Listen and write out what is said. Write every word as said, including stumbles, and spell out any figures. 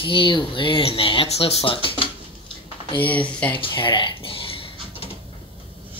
Okay, where in the absolute fuck is that cat at?